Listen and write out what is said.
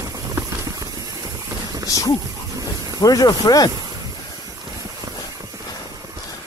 Where's your friend?